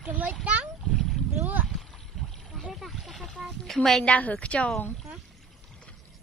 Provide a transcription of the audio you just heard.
ជាមួយតង់លក់ ក្មេងដើររើខ្យង។